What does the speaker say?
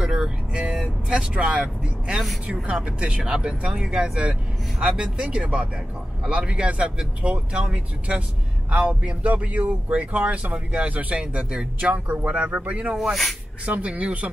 And test drive the M2 Competition. I've been telling you guys that I've been thinking about that car. A lot of you guys have been telling me to test out BMW, great cars. Some of you guys are saying that they're junk or whatever, but you know what? Something new, something